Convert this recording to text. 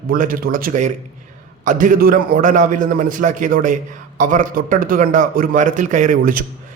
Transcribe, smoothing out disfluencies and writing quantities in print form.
Bullet തുളച്ചു കയറി. അധിക ദൂരം ഓടാനാവില്ലെന്ന് മനസ്സിലാക്കിയതോടെ അവർ തൊട്ടടുത്തു കണ്ട ഒരു മരത്തിൽ കയറി ഒളിച്ചു.